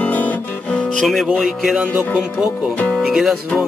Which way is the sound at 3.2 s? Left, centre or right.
Centre.